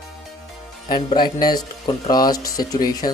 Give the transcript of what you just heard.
And brightness, contrast, saturation.